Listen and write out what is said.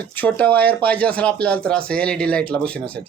छोटा वायर पाहिजे असेल आपल्याला तर असं LED लाईटला बसवण्यासाठी.